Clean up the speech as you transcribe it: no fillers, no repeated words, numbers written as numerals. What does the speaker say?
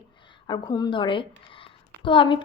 আর ঘুম ধরে। তো আমি।